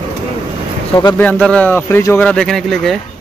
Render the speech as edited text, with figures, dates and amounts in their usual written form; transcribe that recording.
शौकत भाई अंदर फ्रिज वगैरह देखने के लिए गए।